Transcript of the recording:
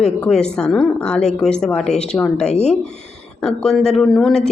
ఎక్కువ వేస్తాను. ఆలు ఎక్కువ వేస్తే బాగా టేస్ట్గా ఉంటాయి. కొందరు నూనె.